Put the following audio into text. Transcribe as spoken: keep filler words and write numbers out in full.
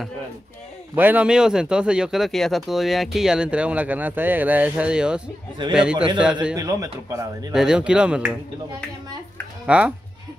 Bueno, amigos, entonces yo creo que ya está todo bien aquí. Ya le entregamos la canasta a ella, gracias a Dios. Y se vino corriendo Bendito sea el desde un Señor. Kilómetro para venir. Desde un kilómetro. Un kilómetro. ¿Ah?